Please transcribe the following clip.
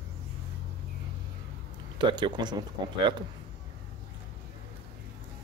Tá aqui o conjunto completo.